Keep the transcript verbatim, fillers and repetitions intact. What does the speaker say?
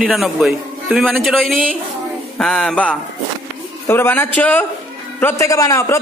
নিরানব্বই। তুমি বানাচ্ছ রোহিণী? হ্যাঁ, বাহ, তোমরা বানাচ্ছ, প্রত্যেকে বানাও।